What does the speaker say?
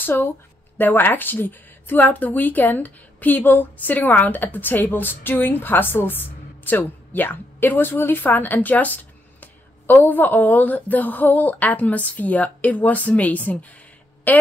Also, there were actually, throughout the weekend, people sitting around at the tables doing puzzles. So yeah, it was really fun, and just overall, the whole atmosphere, it was amazing.